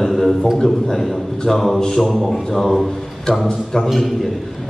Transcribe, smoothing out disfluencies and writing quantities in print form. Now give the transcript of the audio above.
的风格不太一样，比较凶猛，比较刚硬一点。